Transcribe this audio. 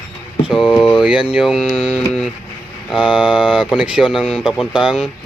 So yan yung koneksyon ng papuntang